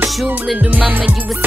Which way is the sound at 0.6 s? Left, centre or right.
Right.